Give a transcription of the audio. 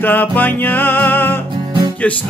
Τα πανιά και στα